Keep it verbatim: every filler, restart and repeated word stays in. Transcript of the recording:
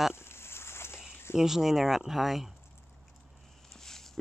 Up. Usually they're up high.